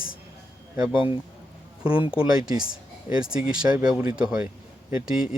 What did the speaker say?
এবং ফুরুনকুলাইটিস এর চিকিৎসায় ব্যবহৃত হয়। এটি।